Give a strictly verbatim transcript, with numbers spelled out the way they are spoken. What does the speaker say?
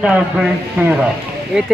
Number zero.